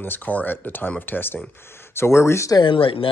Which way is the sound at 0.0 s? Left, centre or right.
Left.